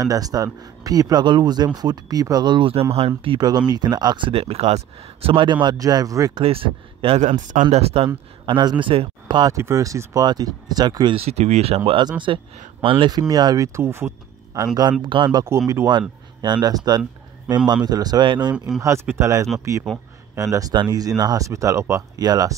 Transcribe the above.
Understand? People are gonna lose them foot, people are gonna lose them hand, people are gonna meet in an accident because some of them are drive reckless. You understand? And as me say, party versus party, it's a crazy situation. But as I say, man left him here with 2 foot and gone back home with one. You understand? Remember me tell you, so right now him hospitalized, my people. You understand? He's in a hospital up at Yallahs.